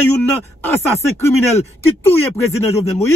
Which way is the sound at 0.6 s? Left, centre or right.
Centre.